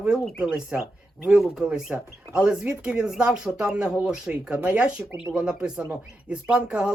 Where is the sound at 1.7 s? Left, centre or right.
Centre.